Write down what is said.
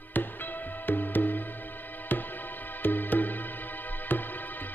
(no speech)